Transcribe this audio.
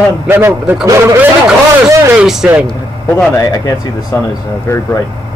No, where the car is facing. Hold on, I can't see. The sun is very bright.